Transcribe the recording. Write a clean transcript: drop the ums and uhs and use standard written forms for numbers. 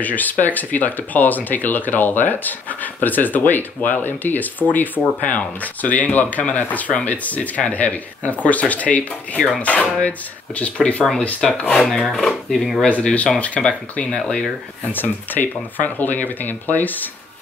There's your specs if you'd like to pause and take a look at all that. But it says the weight, while empty, is 44 pounds. So the angle I'm coming at this from, it's kind of heavy. And of course there's tape here on the sides, which is pretty firmly stuck on there, leaving a residue. So I'm going to come back and clean that later. And some tape on the front holding everything in place.